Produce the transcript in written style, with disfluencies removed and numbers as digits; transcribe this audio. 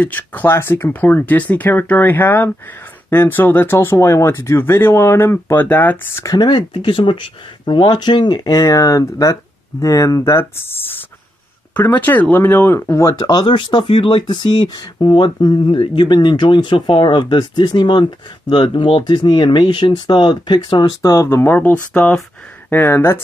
Classic important Disney character I have. And so that's also why I wanted to do a video on him. But that's kind of it. Thank you so much for watching, and that's pretty much it. Let me know what other stuff you'd like to see, what you've been enjoying so far of this Disney month, the Walt Disney animation stuff, the Pixar stuff, the Marvel stuff, and that's